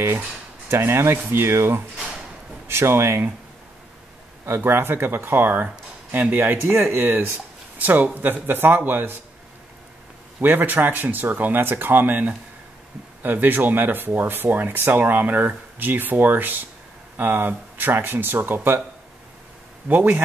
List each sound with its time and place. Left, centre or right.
0.7 s speech: right
4.5 s speech: right
10.4 s speech: right
19.9 s a man's voice: right